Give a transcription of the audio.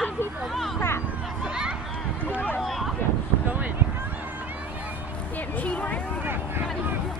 People, this is crap. Go in. Damn cheater. Not even.